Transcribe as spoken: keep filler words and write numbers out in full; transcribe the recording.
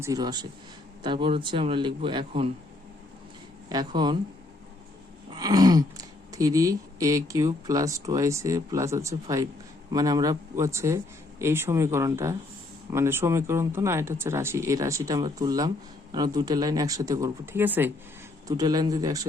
Zero আসে। তারপর হচ্ছে আমরা লিখবো এখন এখন three a cube plus twice a plus হচ্ছে ফাইভ, মানে আমরা হচ্ছে এই সমীকরণটা, মানে সমীকরণ তো না, এটা হচ্ছে রাশি, এই রাশিটা আমরা তুললাম, আমরা দুটো লাইন একসাথে করব, ঠিক আছে? দুটো লাইন যদি একসাথে।